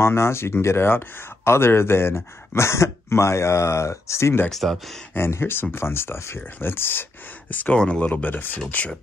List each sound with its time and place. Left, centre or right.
0.0 s speech: left
4.5 s speech: centre
5.1 s speech: left